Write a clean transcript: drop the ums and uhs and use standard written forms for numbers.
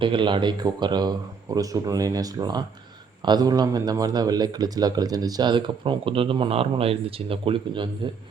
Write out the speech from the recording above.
முட்டைகள் அடைக்கு உட்கார ஒரு சூழ்நிலைன்னே சொல்லலாம். அதுவும் இல்லாமல் இந்த மாதிரி தான் வெள்ளை கழிச்சலாக கழிச்சிருந்துச்சு. அதுக்கப்புறம் கொஞ்சம் கொஞ்சமாக நார்மலாக இருந்துச்சு இந்த கோழி குஞ்சு வந்து.